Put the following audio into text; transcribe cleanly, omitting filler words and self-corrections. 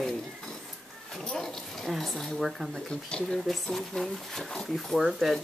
As I work on the computer this evening before bed.